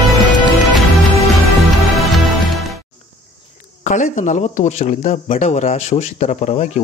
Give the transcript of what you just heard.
ಕಳೆದ 40 ವರ್ಷಗಳಿಂದ ಬಡವರ ಶೋಷಿತರ ಪರವಾಗಿ.